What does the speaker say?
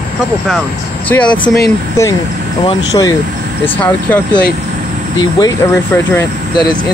A couple pounds. So yeah, that's the main thing I want to show you, is how to calculate the weight of refrigerant that is in.